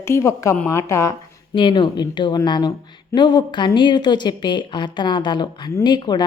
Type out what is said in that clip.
ప్రతి ఒక్క మాట నేను వింటూ ఉన్నాను. నువ్వు కన్నీరుతో చెప్పే ఆర్తనాదాలు అన్నీ కూడా.